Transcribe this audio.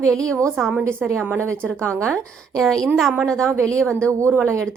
வெளியவும் சாமுண்டீஸ்வரி அம்மனை வச்சுருக்காங்க. இந்த அம்மனை தான் வெளியே வந்து ஊர்வலம் எடுத்து.